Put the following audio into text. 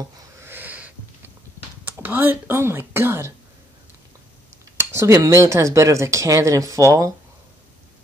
But, oh my god. This would be a million times better if the can didn't fall.